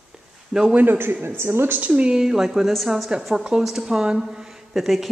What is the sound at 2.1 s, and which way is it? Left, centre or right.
Speech, centre.